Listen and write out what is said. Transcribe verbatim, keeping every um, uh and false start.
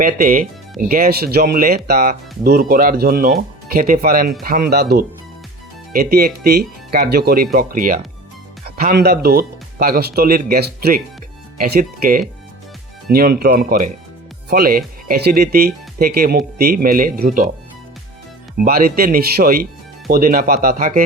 পেটে গ্যাস জমলে তা দূর করার জন্য খেতে পারেন ঠান্ডা দুধ। এটি একটি কার্যকরী প্রক্রিয়া। ঠান্ডা দুধ পাকস্থলীর গ্যাস্ট্রিক অ্যাসিডকে নিয়ন্ত্রণ করে, ফলে অ্যাসিডিটি থেকে মুক্তি মেলে দ্রুত। বাড়িতে নিশ্চয়ই পুদিনা পাতা থাকে।